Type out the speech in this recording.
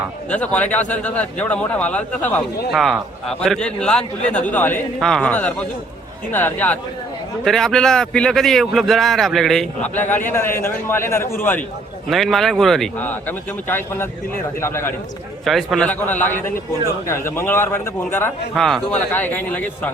जसं क्वालिटी असेल तसा, जेवढा मोठा माल असेल तसा भाव. पण जे लहान पिल्ले ना दुधावाले, 2000 पासून 3000च्या आत. तरी आपल्याला पिल्लं कधी उपलब्ध राहणार आहे आपल्याकडे? आपल्या गाडी येणार आहे, नवीन माल येणार आहे गुरुवारी. नवीन माल आहे गुरुवारी. हा, कमीत कमी 40-50 पिल्ले राहतील आपल्या गाडीत. 40-50. त्याला कोणाला लागले त्यांनी फोन करून ठेवायचं. मंगळवारपर्यंत फोन करा. तुम्हाला काय काय नाही लगेच सांग.